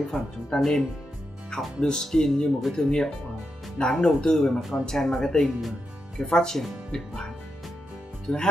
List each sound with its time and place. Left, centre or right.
0.0 s speech: centre
5.6 s music: centre
6.2 s speech: centre